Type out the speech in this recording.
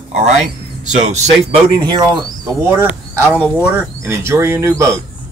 All right, so safe boating here on the water, out on the water, and enjoy your new boat.